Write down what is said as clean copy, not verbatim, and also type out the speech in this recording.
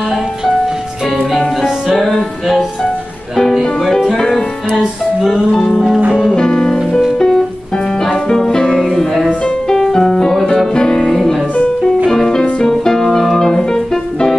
Skimming the surface, gliding where turf is smooth. Life more painless for the painless. Life is so hard.